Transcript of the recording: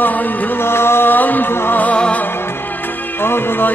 Ayrılanda ağlayır.